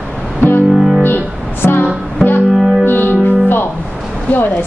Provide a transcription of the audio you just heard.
一、二、三，一、二，放。因為第。